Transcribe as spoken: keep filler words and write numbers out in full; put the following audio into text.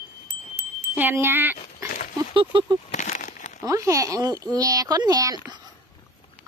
แหนหญ้า โอ้แหงแง่คนแหน